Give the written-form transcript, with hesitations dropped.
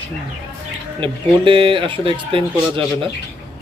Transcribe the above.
মানে বলে আসলে এক্সপ্লেন করা যাবে না।